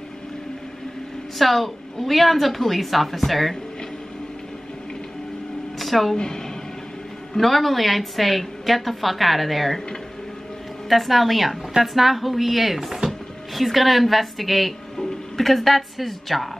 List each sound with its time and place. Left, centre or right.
1.4 s a woman's voice: centre
5.8 s a sound: centre
6.1 s speech: centre
7.3 s a woman's voice: centre
10.9 s a woman's voice: centre